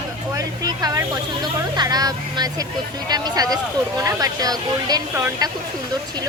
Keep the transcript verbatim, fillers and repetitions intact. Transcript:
Oil free খাবার পছন্দ করো তারা মাছের কচুরিটা আমি সাজেস্ট করবো না, বাট গোল্ডেন প্রনটা খুব সুন্দর ছিল।